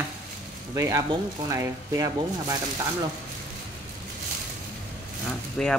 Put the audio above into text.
VA4 con này VA4 380 luôn. Đó, VA.